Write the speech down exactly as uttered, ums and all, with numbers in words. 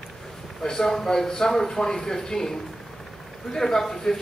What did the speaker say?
By, some, by the summer of twenty fifteen, we could have up to fifty.